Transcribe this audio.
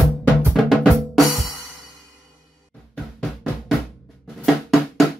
(no speech)